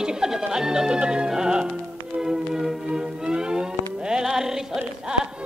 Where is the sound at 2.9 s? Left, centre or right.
Centre.